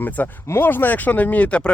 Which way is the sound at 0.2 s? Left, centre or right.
Left.